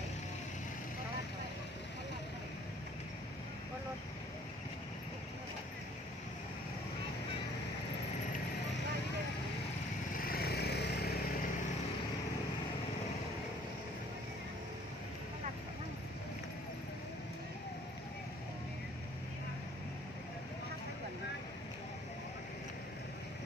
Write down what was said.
รถ